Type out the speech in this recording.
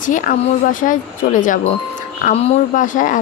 আম্মুর বাসায় চলে যাব। আম্মুর বাসায়।